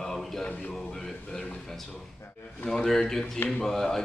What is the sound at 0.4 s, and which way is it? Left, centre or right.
Speech, left.